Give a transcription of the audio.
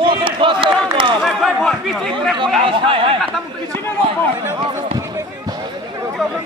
Hai, hai, hai.